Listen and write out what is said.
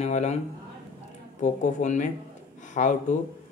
वाला हूँ Poco phone में how to.